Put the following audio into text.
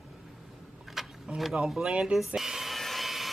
And we're going to blend this in.